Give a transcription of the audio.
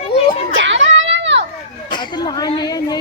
आता लहान आहे आणि.